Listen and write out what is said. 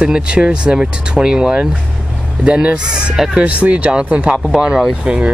Signatures, number 221. Dennis Eckersley, Jonathan Papelbon, Rollie Finger.